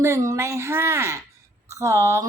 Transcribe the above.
1 ใน 5 ของ